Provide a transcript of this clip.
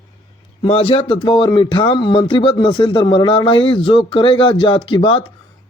माझ्या तत्वावर मी ठाम, मंत्रिपद नसेल तर मरणार नाही. जो करेगा जात की बात.